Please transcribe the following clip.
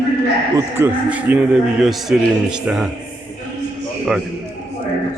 Utku, yine de bir göstereyim işte ha. Bak.